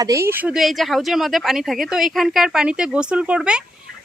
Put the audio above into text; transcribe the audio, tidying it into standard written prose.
দেই, শুধু এই যে হাউজের মধ্যে পানি থাকে, তো এখানকার পানিতে গোসল করবে।